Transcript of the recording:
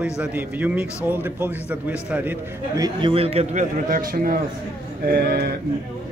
Is that if you mix all the policies that we studied, you will get a reduction of